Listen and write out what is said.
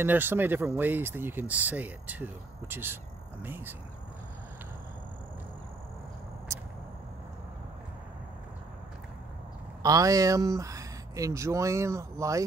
And there's so many different ways that you can say it too, which is amazing. I am enjoying life.